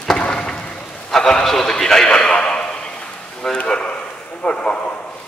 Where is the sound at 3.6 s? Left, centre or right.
Left.